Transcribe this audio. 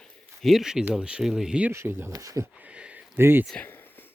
Гірший залишили, гірший залишили. Дивіться.